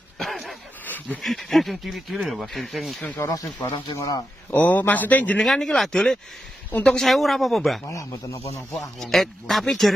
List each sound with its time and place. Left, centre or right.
0.2 s a sound: centre
1.2 s speech: centre
3.2 s speech: left
4.5 s speech: left
5.4 s speech: centre
6.7 s a woman's voice: left
7.0 s speech: centre
7.8 s speech: left
9.0 s speech: centre